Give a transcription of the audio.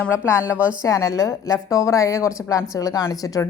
നമ്മളെ plant lovers ചാനലിൽ left over ആയ കുറച്ച് പ്ലാന്റ്സുകൾ കാണിച്ചിട്ടുണ്ട്.